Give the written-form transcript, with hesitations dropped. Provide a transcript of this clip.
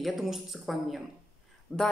Я думаю, что цикламен. Да,